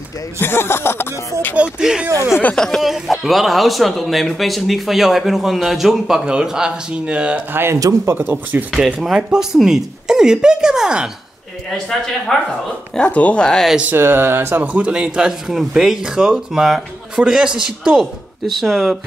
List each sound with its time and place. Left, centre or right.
0.4 s speech: left
1.8 s speech: centre
2.5 s speech: centre
2.8 s speech: centre
7.5 s speech: right
9.0 s speech: centre
11.7 s speech: centre
13.0 s speech: left
13.9 s speech: right
14.6 s speech: right
18.4 s speech: centre